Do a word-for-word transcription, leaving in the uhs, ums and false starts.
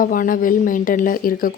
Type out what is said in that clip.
Well மெயின்டெனில் இருக்க.